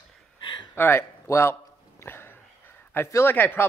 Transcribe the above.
All right, well, I feel like I probably